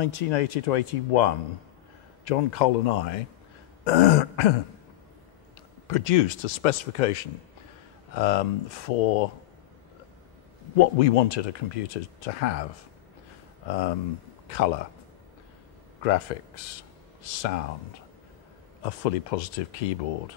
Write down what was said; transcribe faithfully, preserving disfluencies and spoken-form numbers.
nineteen eighty to eighty-one, John Cole and I produced a specification um, for what we wanted a computer to have. Um, color, graphics, sound, a fully positive keyboard.